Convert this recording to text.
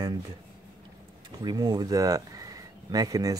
And remove the mechanism.